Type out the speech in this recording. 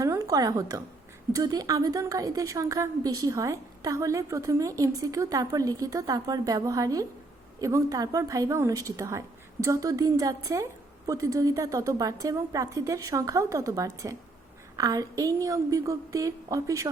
করা হতো। যদি আবেদনকারীদের সংখ্যা বেশি হয়, তাহলে প্রথমে এমসিকিউ, তারপর লিখিত, তারপর ব্যবহারিক এবং তারপর ভাইবা অনুষ্ঠিত হয়। যত দিন যাচ্ছে, প্রতিযোগিতা তত বাড়ছে এবং প্রার্থীদের সংখ্যাও তত বাড়ছে। আর এই নিয়োগ বিজ্ঞপ্তির অফিস।